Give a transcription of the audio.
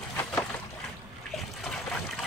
(no speech)